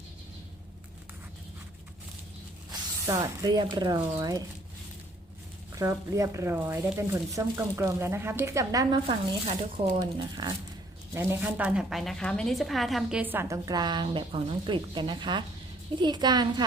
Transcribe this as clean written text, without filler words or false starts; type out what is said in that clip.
สอดเรียบร้อย ครบเรียบร้อยได้เป็นผลส้มกลมๆแล้วนะคะพลิกกลับด้านมาฝั่งนี้ค่ะทุกคนนะคะ และในขั้นตอนถัดไปนะคะแม่นิดจะพาทำเกสรตรงกลางแบบของน้องกฤษกันนะคะ วิธีการค่ะ